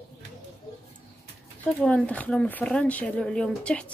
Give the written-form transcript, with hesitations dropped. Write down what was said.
صافي غندخلهم الفران، نشعلو عليهم التحت.